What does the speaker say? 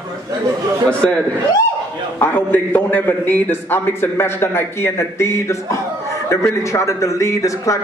I said, I hope they don't ever need us. I mix and match the Nike and Adidas. They really try to delete us. Clock.